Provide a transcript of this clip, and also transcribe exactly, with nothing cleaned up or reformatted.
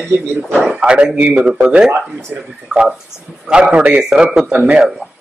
அடங்கியும் இருப்பது காற்று. காற்றினுடைய சிறப்பு தன்மை அதுதான்.